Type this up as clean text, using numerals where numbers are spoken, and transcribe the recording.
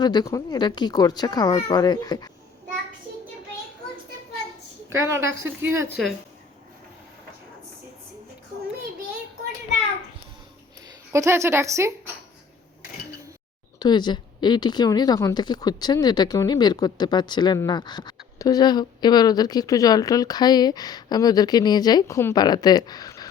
দেখুন এরা কি করছে খাওয়ার পরে। কেন ডাকসির কি হয়েছে? তুমি বের করে দাও। কোথায় আছে ডাকসি? তো এই যে এইটিকে উনি তখন থেকে খুঁজছেন, যেটাকে উনি বের করতে পারছিলেন না। তো যাই হোক, এবার ওদেরকে একটু জল টল খাইয়ে আমি ওদেরকে নিয়ে যাই ঘুম পাড়াতে।